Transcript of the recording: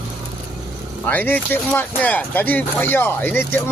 Ha, ini Cik Mat ni. Tadi Pak Ya, ini Cik.